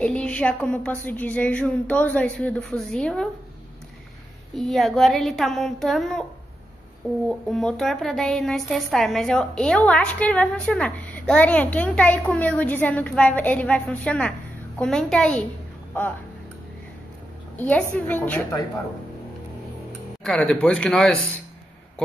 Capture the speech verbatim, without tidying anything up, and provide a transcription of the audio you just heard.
Ele já, como eu posso dizer, juntou os dois fios do fusível. E agora ele tá montando o, o motor pra daí nós testar. Mas eu, eu acho que ele vai funcionar. Galerinha, quem tá aí comigo dizendo que vai, ele vai funcionar? Comenta aí, ó. E esse vinte... Comenta aí, parou. Cara, depois que nós